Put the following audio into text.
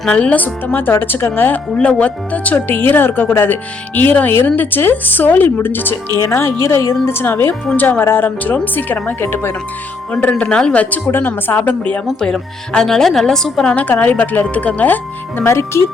நல்லா சுத்தமாக தொடச்சிக்கோங்க. உள்ள ஒத்த சொட்டு ஈரம் இருக்கக்கூடாது. ஈரம் இருந்துச்சு சோலி முடிஞ்சிச்சு. ஏன்னா ஈரம் இருந்துச்சுனாவே பூஞ்சா வர ஆரம்பிச்சிடும், சீக்கிரமாக கெட்டு போயிடும். 1-2 நாள் வச்சு கூட நம்ம சாப்பிட முடியாமல் போயிடும். அதனால நல்லா சூப்பரான கண்ணாடி பாட்டில் எடுத்துக்கோங்க. இந்த மாதிரி கீ.